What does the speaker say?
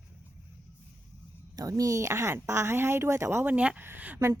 เดี๋ยวมีอาหารปลาให้ด้วย แต่ว่าวันเนี้ยมัน